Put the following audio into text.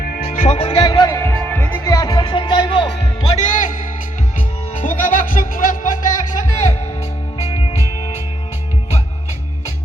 সকলকে একবার এদিকে অ্যাট্রাকশন চাইবো। অডিয়েন্স, বোকা বাক্স পুরাস পাটটা একসাথে।